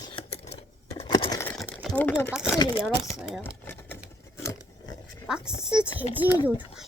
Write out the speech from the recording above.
겨우겨우 박스를 열었어요. 박스 재질도 좋아요.